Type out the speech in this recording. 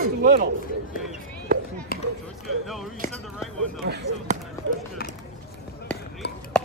A little. Yeah. So it's good. No, you said the right one though. So that's good.